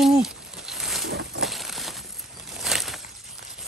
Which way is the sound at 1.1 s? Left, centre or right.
Right.